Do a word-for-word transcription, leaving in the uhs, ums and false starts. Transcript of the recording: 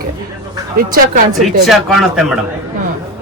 Rich ಆಗಿ ಕಾಣಿಸುತ್ತೆ. Rich ಆಗಿ ಕಾಣುತ್ತೆ ಮೇಡಮ್. ಹ್ಮ್.